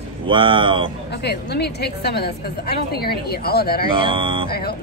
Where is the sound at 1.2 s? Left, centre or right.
Left.